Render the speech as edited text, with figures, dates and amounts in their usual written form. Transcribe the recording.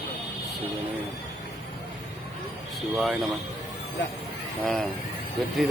சிவனே சிவாய நம. வெற்றி.